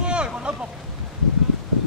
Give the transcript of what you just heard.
Loop op.